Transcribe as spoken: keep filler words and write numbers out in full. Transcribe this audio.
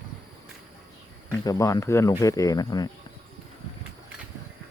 นี่ก็บ้านเพื่อนลุงเพชรเองนะครับเนี่ย